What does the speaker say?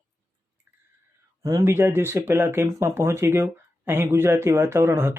હું બીજા દિવસે પેલા કેમ્પમાં પહોંચી ગયો. અહીં ગુજરાતી વાતાવરણ હતું.